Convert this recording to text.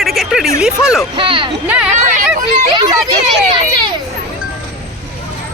এটা কি একটা রিলিফ হলো? হ্যাঁ, না, এখন।